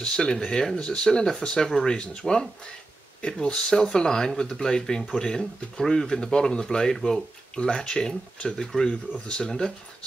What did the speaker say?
A cylinder here, and there's a cylinder for several reasons. One, it will self-align with the blade being put in. The groove in the bottom of the blade will latch in to the groove of the cylinder.